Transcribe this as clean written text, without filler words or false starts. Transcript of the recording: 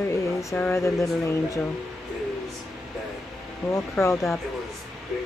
Is our other little angel, all curled up.